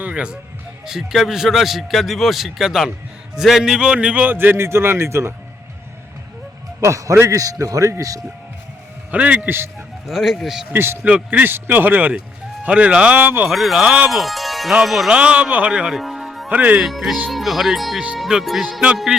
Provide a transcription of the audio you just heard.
কাছে শিক্ষা বিষয়টা শিক্ষা দিব, শিক্ষা দান, যে নিব নিব, যে নিত না নিত না। বাহ, হরে কৃষ্ণ হরে কৃষ্ণ হরে কৃষ্ণ হরে কৃষ্ণ কৃষ্ণ কৃষ্ণ হরে হরে, হরে রাম হরে রাম রাম রাম হরে হরে, হরে কৃষ্ণ হরে কৃষ্ণ কৃষ্ণ কৃষ্ণ।